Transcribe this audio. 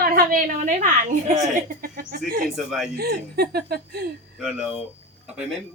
ทำเองนะมันไม่ผ่านไง ใช่ ซื้อกินสบายจริงๆก็เราเอาไปไหม